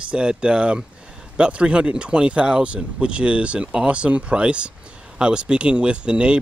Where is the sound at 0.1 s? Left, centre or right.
Right.